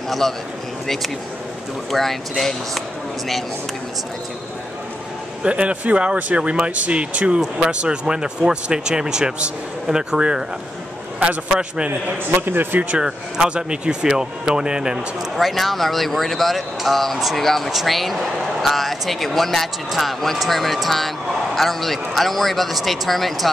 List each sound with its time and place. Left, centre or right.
1.9 s speech: centre
5.4 s speech: right
11.4 s speech: centre
12.3 s a man's voice: right
12.9 s speech: centre
15.3 s speech: centre